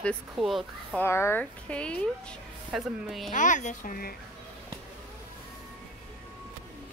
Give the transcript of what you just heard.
This cool car cage has a maze. I want this one.